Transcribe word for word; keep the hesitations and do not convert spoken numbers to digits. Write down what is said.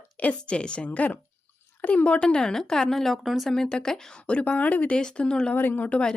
S Jaishankar. അത് important ആണ്, കാരണം ലോക്ക്ഡൗൺ സമയത്തൊക്കെ ഒരുപാട് വിദേശത്തു നിന്നുള്ളവർ ഇങ്ങോട്ട്.